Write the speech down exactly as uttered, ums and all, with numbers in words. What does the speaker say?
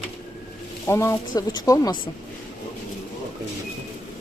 on altı buçuk olmasın?